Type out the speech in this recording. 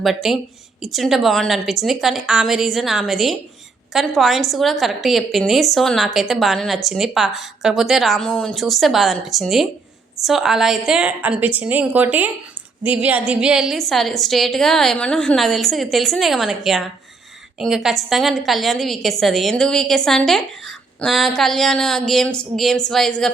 బట్టి ఇచ్చుంటే బాగుండు అనిపించింది. కానీ ఆమె రీజన్ ఆమెది, కానీ పాయింట్స్ కూడా కరెక్ట్గా చెప్పింది. సో నాకైతే బాగానే నచ్చింది. కాకపోతే రాము చూస్తే బాధ అనిపించింది. సో అలా అయితే అనిపించింది. ఇంకోటి దివ్య వెళ్ళి సరే స్ట్రేట్గా ఏమన్నా నాకు తెలిసిందే మనకి, ఇంకా ఖచ్చితంగా కళ్యాణ్ది వీకేస్తుంది. ఎందుకు వీకేస్తా అంటే కళ్యాణ్ గేమ్స్ వైజ్గా.